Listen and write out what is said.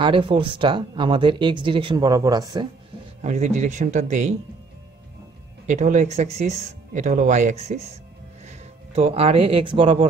আর এ ফোর্সটা আমাদের x direction বরাবর আছে। আমি যদি ডিরেকশনটা দেই, এটা হলো এক্স অ্যাক্সিস, এটা হলো ওয়াই অ্যাক্সিস। তো আর এ এক্স বরাবর।